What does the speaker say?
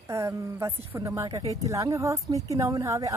Was ich von der Margarete Langerhorst mitgenommen habe.